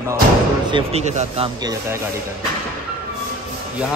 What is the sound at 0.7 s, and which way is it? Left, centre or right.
Speech, right.